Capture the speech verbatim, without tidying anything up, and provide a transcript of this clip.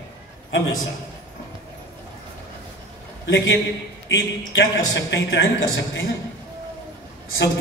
हमेशा। लेकिन ये क्या कर सकते हैं, इतना ही कर सकते हैं। सदगुरु।